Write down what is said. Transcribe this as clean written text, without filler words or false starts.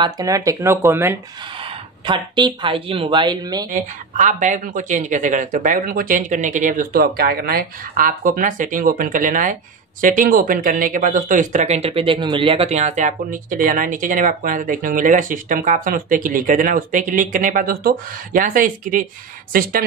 बात करने वाले techno Camon 30 5G mobile में आप बैकग्राउंड को चेंज कैसे कर सकते हो। बैकग्राउंड को चेंज करने के लिए दोस्तों आप क्या करना है, आपको अपना सेटिंग ओपन कर लेना है। सेटिंग ओपन करने के बाद दोस्तों इस तरह का इंटरफेस देखने को मिल जाएगा। तो यहाँ से आपको नीचे चले जाना है। नीचे जाने के बाद आपको यहाँ से देखने को मिलेगा सिस्टम का ऑप्शन, उस पर क्लिक कर देना। उस पर क्लिक करने के बाद दोस्तों यहाँ से स्क्रीन सिस्टम।